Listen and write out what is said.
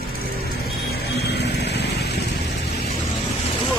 (no speech)